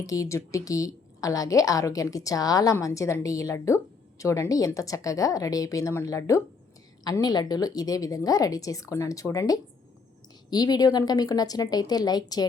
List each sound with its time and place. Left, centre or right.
0.0 s a woman's voice: centre